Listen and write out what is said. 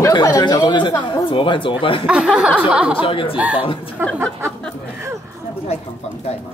我可能就会想说，就是怎么办？怎么办？我需要一个解方。那不是还扛房贷吗？